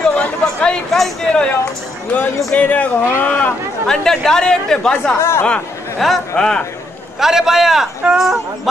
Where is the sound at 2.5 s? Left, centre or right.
Left.